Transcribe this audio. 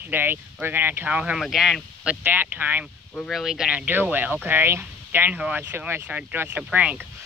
Day, we're gonna tell him again, but that time, we're really gonna do it, okay? Then he'll assume it's just a prank.